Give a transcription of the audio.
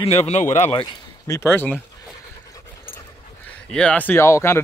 You never know what I like. Me personally. Yeah, I see all kind of